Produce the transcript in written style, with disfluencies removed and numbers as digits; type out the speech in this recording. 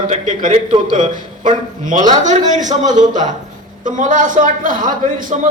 टक्के करेक्ट होतं. पण मला जर गैरसमज होता तर मला असं वाटलं हा गैरसमज.